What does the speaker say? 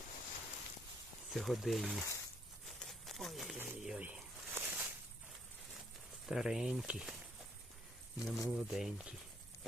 Сьогодення. Ой-ой-ой. Старенький, не молоденький.